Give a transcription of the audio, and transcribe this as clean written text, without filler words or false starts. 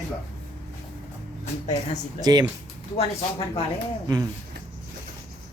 1,850 แล้ว เจมส์ ทุกวันนี้2,000กว่าแล้ว อืม